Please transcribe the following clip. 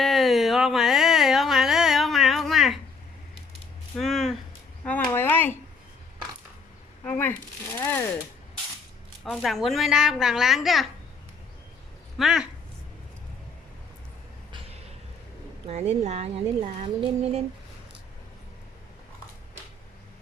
อออกมาเลยออกมาเลยออกมาออกมา ออกมาไวๆ ออกมาเออ ออกต่างวนไม่ได้ออกต่างล้างจ้ะ มา มาเล่นลาอย่าเล่นลาไม่เล่นไม่เล่น